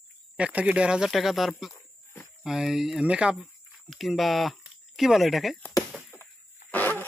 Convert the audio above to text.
1 থেকে 1,500 টাকা তার মেকআপ কিংবা কি বলে এটাকে।